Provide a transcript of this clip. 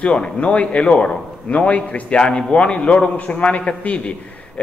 Noi e loro, noi cristiani buoni, loro musulmani cattivi.